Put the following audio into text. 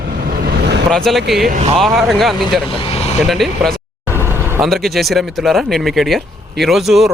ప్రజలకి ఆహారంగా అందించారంట. ఏంటండి అందరికీ జయశ్రీరామ్ మిత్రులారా, నేను మీ కేడిఆర్. ఈరోజు